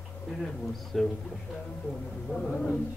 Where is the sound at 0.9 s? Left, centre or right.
Centre.